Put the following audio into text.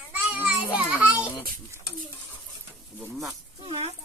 บ่มัก นะ